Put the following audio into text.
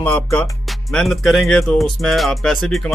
आपका मेहनत करेंगे तो उसमें आप पैसे भी कमा।